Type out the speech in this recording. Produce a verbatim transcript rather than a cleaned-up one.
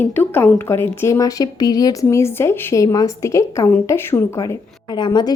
কিন্তু কাউন্ট করে, যে মাসে পিরিয়ডস মিস যায় সেই মাস থেকে কাউন্টটা শুরু করে। আর আমাদের।